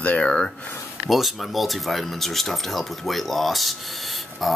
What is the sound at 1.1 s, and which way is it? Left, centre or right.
Speech, centre.